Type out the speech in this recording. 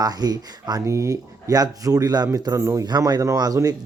आहे. आणि या जोडीला मित्रांनो, ह्या मैदानावर अजून एक.